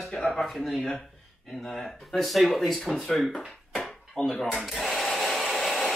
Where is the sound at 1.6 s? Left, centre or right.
Centre.